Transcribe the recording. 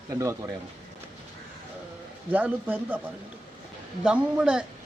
രണ്ട് വാക്ക് പറയാമോ? ഞാനിപ്പോൾ എന്താ പറയുന്നത്, നമ്മുടെ